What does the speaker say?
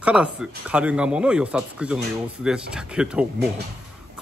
カラス、カルガモの予殺駆除の様子でしたけども。